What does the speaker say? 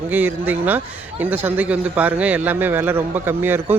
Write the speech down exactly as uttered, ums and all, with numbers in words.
அங்கே இருந்தீங்கன்னா இந்த சந்தைக்கு வந்து பாருங்கள். எல்லாமே விலை ரொம்ப கம்மியாக இருக்கும்.